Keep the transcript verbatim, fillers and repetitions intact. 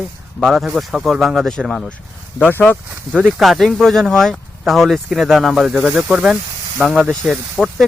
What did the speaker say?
ভালো থাকবো সকল বাংলাদেশের মানুষ। দর্শক, যদি কাটিং প্রয়োজন হয় তাহলে স্ক্রিনে দেওয়া নাম্বারে যোগাযোগ করবেন। বাংলাদেশের প্রত্যেক।